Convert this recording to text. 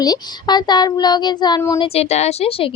আর তার ব্লগে তার মনে যেটা আসে সে।